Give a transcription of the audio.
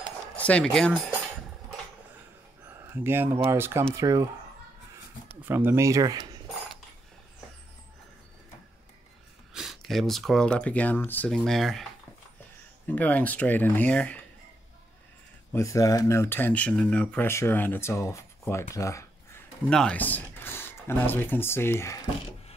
Same again. Again, the wires come through from the meter. Cable's coiled up again, sitting there, and going straight in here with no tension and no pressure, and it's all quite nice. And as we can see,